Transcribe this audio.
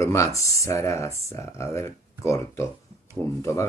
Más zaraza. A ver, corto, junto.